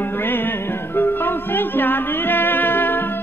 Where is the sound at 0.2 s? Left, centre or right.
Left.